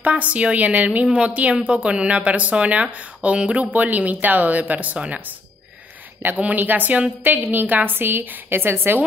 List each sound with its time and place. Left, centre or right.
0.0 s a woman's voice: right
6.2 s a woman's voice: right